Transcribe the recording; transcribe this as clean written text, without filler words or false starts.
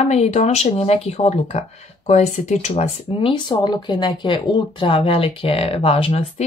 Je i donošenje nekih odluka koje se tiču vas. Nisu odluke neke ultra velike važnosti.